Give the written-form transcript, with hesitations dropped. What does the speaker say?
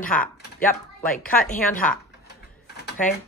Hop. Yep, like cut, hand, hop. Okay.